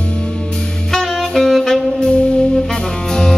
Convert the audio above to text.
(no speech)